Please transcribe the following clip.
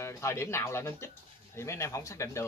Thời điểm nào là nên chích thì mấy anh em không xác định được.